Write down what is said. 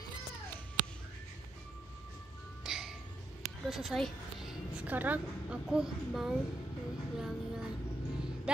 Udah selesai. Sekarang aku mau yang lain.